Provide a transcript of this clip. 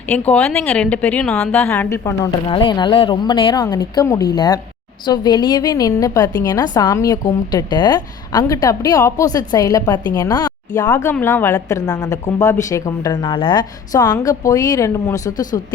என் குழந்தைங்க 2 பேரையும் நான் தான் ஹேண்டில் பண்ணுன்றதுனால என்னால் ரொம்ப நேரம் அங்கே நிற்க முடியல. ஸோ வெளியவே நின்று பார்த்தீங்கன்னா சாமியை கும்பிட்டுட்டு அங்கிட்டு அப்படியே ஆப்போசிட் சைடில் பார்த்தீங்கன்னா யாகம்லாம் வளர்த்துருந்தாங்க அந்த கும்பாபிஷேகம்ன்றதுனால. ஸோ அங்கே போய் 2-3 சுற்று சுற்றி.